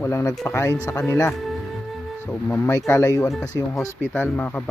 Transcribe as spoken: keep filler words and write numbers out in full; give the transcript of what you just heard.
Walang nagpakain sa kanila. So may kalayuan kasi yung hospital, mga.